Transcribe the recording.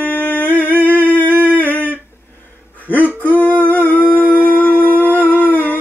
吹く。